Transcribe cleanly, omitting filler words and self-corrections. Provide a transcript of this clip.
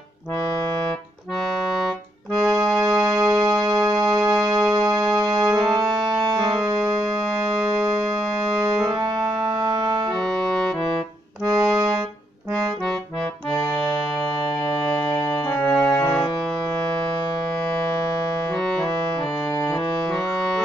(no speech)